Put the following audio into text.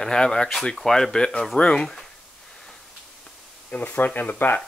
And have actually quite a bit of room in the front and the back.